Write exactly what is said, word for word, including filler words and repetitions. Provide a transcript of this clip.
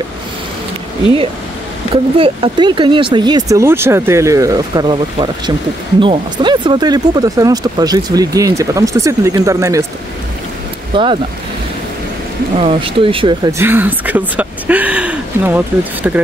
И как бы отель, конечно, есть и лучшие отели в Карловых Варах, чем Пуп. Но остановиться в отеле Пуп — это все равно, что пожить в легенде, потому что действительно легендарное место. Ладно. А, что еще я хотела сказать? Ну вот люди фотографируются.